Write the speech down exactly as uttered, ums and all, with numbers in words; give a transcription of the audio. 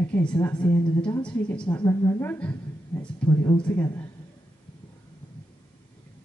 Okay, so that's the end of the dance. When you get to that run, run, run, let's put it all together.